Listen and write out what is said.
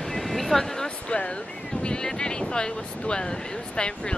We thought it was 12. We literally thought it was 12. It was time for